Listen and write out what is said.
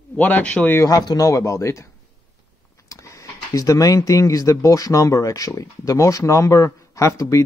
What actually you have to know about it is the main thing is the Bosch number actually. The Bosch number have to be